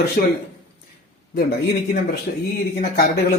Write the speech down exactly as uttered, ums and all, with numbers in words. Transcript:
Brush ഇതുണ്ടോ? ഈ നിൽക്കുന്ന ബ്രഷ്, ഈ ഇരിക്കുന്ന കരടുകൾ.